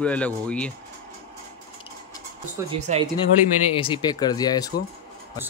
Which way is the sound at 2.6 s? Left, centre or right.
Centre.